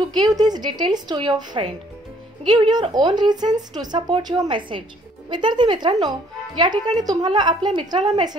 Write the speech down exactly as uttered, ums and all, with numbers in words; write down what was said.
To give these details to your friend. Give your own reasons to support your message. विद्यार्थी मित्रांनो, या ठिकाणी तुम्हाला आपल्या मित्राला मेसेज.